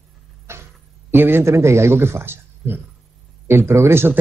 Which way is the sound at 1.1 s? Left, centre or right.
Right.